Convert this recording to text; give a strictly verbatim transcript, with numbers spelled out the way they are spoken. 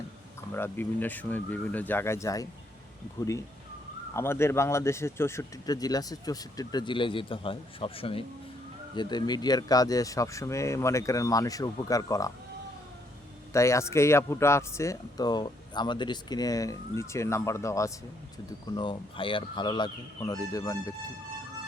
আমরা বিভিন্ন সময় বিভিন্ন জায়গায় যাই, ঘুরি। আমাদের বাংলাদেশে চৌষট্টিটা জেলা আছে, চৌষট্টিটা জেলায় যেতে হয় সবসময়, যেহেতু মিডিয়ার কাজে সবসময় মনে করেন মানুষের উপকার করা। তাই আজকে এই আপুটা আসছে, তো আমাদের স্ক্রিনে নিচে নাম্বার দেওয়া আছে, যদি কোনো ভাইয়ার ভালো লাগে, কোনো হৃদয়বান ব্যক্তি।